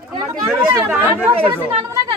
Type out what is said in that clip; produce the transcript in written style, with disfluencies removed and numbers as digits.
মেরেছে।